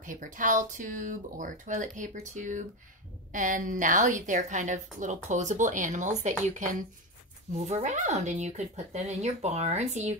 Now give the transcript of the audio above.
Paper towel tube or toilet paper tube. And now they're kind of little poseable animals that you can move around, and you could put them in your barn. So you